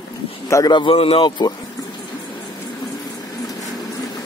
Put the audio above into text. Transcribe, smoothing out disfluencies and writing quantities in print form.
Tá gravando não, pô.